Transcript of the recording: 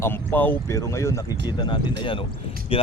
Ampaw, pero ngayon nakikita natin, ayan oh.